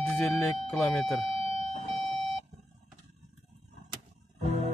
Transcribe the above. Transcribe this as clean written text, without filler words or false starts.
752 kilometr.